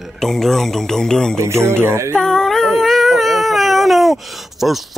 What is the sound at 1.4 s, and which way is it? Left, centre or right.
Jingle bell, right.